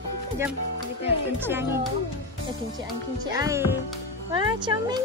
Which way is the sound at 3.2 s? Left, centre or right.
Centre.